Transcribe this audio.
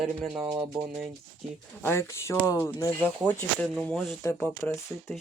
Термінал абонентський. А якщо не захочете, ну, можете попросити.